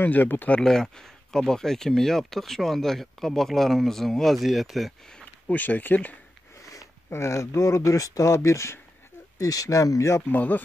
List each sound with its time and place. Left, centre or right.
0.0 s speech: left
0.6 s speech: centre
5.5 s speech: left
6.6 s speech: left
9.4 s speech: left
10.3 s speech: left